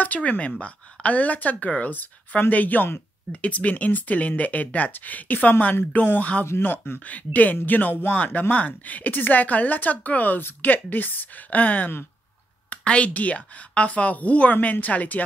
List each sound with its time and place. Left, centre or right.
0.0 s a woman's voice: left
7.1 s a woman's voice: left